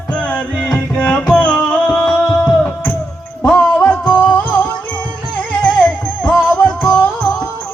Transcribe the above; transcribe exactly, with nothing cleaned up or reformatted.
ಸರಿಗಮ. ಭಾವಕೋಗಿಲೆ, ಭಾವಕೋಗಿಲೆ.